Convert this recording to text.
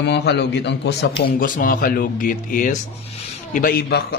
Mga kalugit, ang cause sa fungus, mga kalugit, is iba-iba.